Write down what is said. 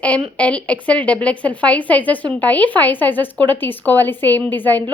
M, L, XL, XXL 5 sizes ఉంటాయి. 5 sizes కూడా తీసుకోవాలి సేమ్ డిజైన్లో.